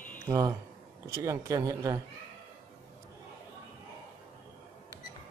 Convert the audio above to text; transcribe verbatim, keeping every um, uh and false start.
Rồi, có chữ Anken hiện ra.